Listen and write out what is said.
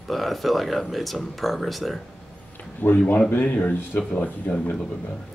But I feel like I've made some progress there. Where you want to be, or you still feel like you got to get a little bit better?